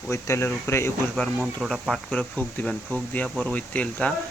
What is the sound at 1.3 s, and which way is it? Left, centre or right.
Speech, centre.